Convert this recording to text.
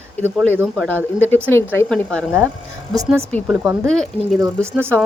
இது போல் எதுவும் படாது. இந்த டிப்ஸை நீங்கள் ட்ரை பண்ணி பாருங்கள். பிஸ்னஸ் பீப்புளுக்கு வந்து நீங்கள் இது ஒரு பிஸ்னஸாகவும்.